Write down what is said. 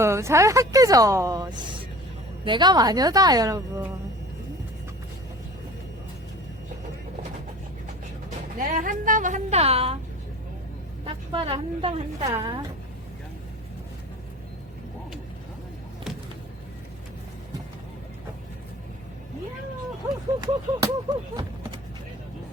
잘 학교죠. 씨, 내가 마녀다, 여러분. 내가 한다면 한다. 딱 봐라, 한다, 한다. 이야.